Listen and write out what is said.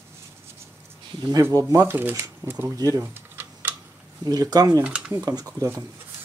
Видимо, его обматываешь вокруг дерева. Или камня. Ну, камушка куда там.